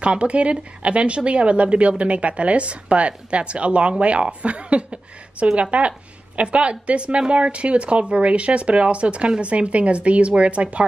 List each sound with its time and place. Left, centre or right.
0.0 s a woman's voice: right